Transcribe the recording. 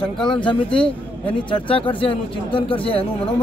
સંકલન સમિતિ એની ચર્ચા કરશે, એનું ચિંતન કરશે, એનું મનોમંથન.